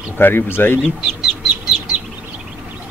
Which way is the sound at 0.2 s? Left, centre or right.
Left.